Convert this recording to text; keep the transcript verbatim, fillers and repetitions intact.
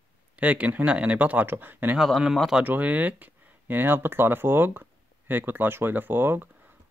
هيك انحناء، يعني بطعجه. يعني هذا أنا لما اطعجه هيك، يعني هذا بيطلع لفوق هيك، بيطلع شوي لفوق.